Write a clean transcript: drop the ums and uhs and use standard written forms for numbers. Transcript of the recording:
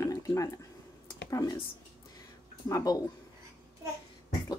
I'm going to combine them. The problem is my bowl. It's